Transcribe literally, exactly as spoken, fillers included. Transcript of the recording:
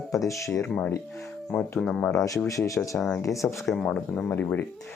ತಪ್ಪದೆ ಶೇರ್ ಮಾಡಿ ಮತ್ತು ನಮ್ಮ ರಾಶಿ ವಿಶೇಷ ಚಾನಲ್ಗೆ ಸಬ್ಸ್ಕ್ರೈಬ್ ಮಾಡೋದನ್ನು ಮರಿಬೇಡಿ.